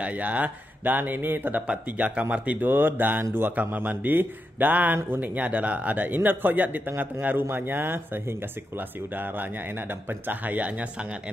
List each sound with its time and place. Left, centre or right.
0.0 s a man's voice: right
1.7 s speech: right
2.6 s a man's voice: right